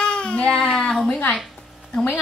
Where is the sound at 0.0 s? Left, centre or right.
Centre.